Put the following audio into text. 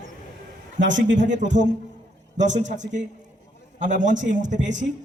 Nursing বিভাগের প্রথম 10 জন ছাত্রীকে আমরা মঞ্চে এই মুহূর্তে পেয়েছি।